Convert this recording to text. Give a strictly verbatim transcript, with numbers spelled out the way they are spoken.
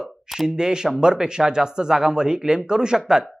शिंदे शंभरपेक्षा जास्त जागांवरही क्लेम करू शकतात.